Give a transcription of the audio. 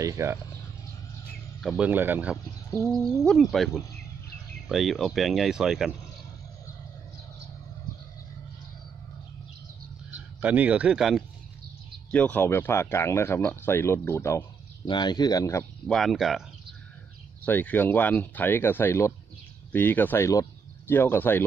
ก็เบิ่งแล้วกันครับ พู้นไปพู้น ไปเอาแปลงใหญ่ซอยกัน อันนี้ก็คือการเกี่ยวข้าวแบบภาคกลางนะครับเนาะ ใส่รถดูดเอา ง่ายคือกันครับ หว่านกะใส่เครื่องหว่าน ไถก็ใส่รถ ตีก็ใส่รถ เกี่ยวก็ใส่รถ